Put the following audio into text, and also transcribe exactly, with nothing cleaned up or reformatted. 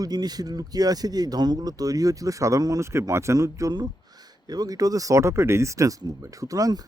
জিনিস লুকিয়ে আছে যে এই ধর্মগুলো তৈরি হয়েছিল সাধারণ মানুষকে বাঁচানোর জন্য এবং it was a sort of a resistance movement. সুতরাং।